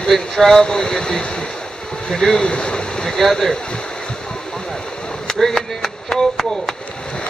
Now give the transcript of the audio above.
Been traveling in these canoes together, bringing in choco.